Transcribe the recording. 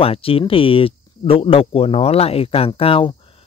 Quả chín thì độ độc của nó lại càng cao.